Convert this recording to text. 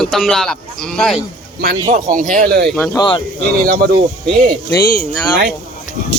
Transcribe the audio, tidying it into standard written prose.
ตำรับ ใช่ มันทอดของแท้เลย มันทอด นี่นี่เรามาดู นี่ นี่นะครับ เห็นไหม